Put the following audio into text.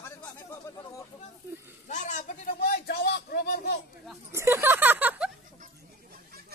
Na rabati dong, boy, jawak, robol ko.